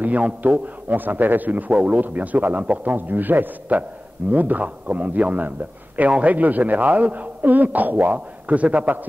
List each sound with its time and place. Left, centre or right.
0.0 s a man's voice: right